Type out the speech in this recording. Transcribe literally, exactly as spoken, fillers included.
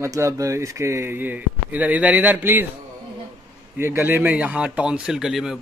मतलब इसके ये इधर इधर इधर प्लीज, ये गले में यहाँ टॉन्सिल गले में।